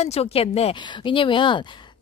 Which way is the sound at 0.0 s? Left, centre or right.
Left.